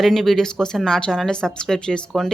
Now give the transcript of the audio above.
మరిన్ని వీడియోస్ కోసం నా ఛానల్ని సబ్స్క్రైబ్ చేసుకోండి.